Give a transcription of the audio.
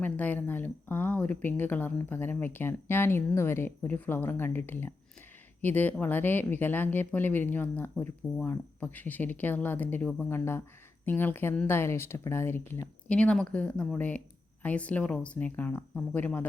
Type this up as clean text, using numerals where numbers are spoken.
എന്തായിരുന്നാലും ആ ഒരു പിങ്ക് കളറിന് പകരം വയ്ക്കാൻ ഞാൻ ഇന്ന് വരെ ഒരു ഫ്ലവറും കണ്ടിട്ടില്ല. ഇത് വളരെ വികലാംഗയെ പോലെ വിരിഞ്ഞു വന്ന ഒരു പൂവാണ്. പക്ഷേ ശരിക്കുള്ള അതിന്റെ രൂപം കണ്ടാൽ നിങ്ങൾക്ക് എന്തായാലും ഇഷ്ടപ്പെടാതിരിക്കില്ല. ഇനി നമുക്ക് നമ്മുടെ ഐസ്ലോ റോസിനെ കാണാം. നമുക്കൊരു മദർ.